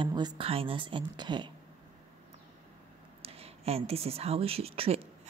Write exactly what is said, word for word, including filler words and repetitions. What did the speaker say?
With kindness and care. And this is how we should treat